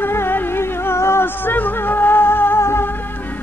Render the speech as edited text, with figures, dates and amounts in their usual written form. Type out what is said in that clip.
ای آسمان.